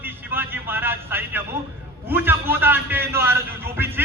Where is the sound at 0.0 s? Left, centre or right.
Centre.